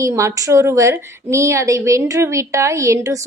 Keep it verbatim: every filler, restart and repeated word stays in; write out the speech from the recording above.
மற்றொருவர் நீ அதை வென்று விட்டாய் என்று.